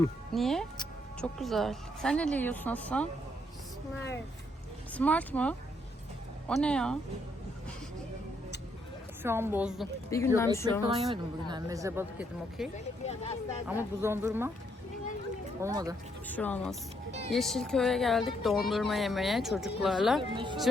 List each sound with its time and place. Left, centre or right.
0.0 s speech: centre
4.9 s speech: centre
9.2 s a woman's voice: centre
10.1 s speech: centre
10.8 s a woman's voice: centre
12.7 s speech: centre
14.0 s a woman's voice: centre
15.6 s a woman's voice: centre
16.2 s speech: centre
20.3 s a woman's voice: centre